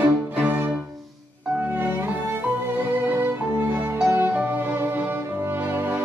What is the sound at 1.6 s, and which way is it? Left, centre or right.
Music, right.